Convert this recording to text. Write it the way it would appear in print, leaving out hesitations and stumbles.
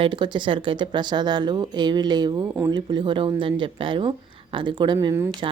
బయటకు వచ్చేసరికి అయితే ప్రసాదాలు ఏవి లేవు, ఓన్లీ పులిహోర ఉందని చెప్పారు. అది కూడా మేము చాలా.